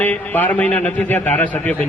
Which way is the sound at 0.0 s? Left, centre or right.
Left.